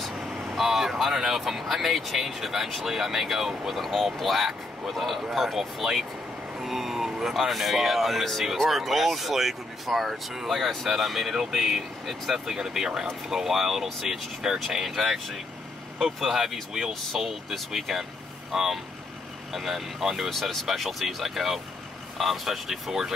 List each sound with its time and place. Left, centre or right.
0.6 s speech: centre
14.9 s speech: centre